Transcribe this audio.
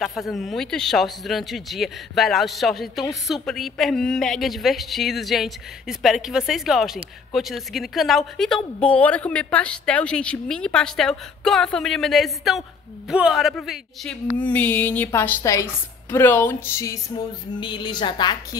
Tá fazendo muitos shorts durante o dia. Vai lá, os shorts estão super, hiper, mega divertidos, gente. Espero que vocês gostem. Continue seguindo o canal. Então, bora comer pastel, gente. Mini pastel com a família Menezes. Então, bora pro vídeo. Mini pastéis prontíssimos. Mili já tá aqui.